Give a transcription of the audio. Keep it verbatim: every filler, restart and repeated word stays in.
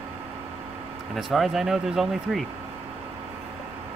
And as far as I know, there's only three.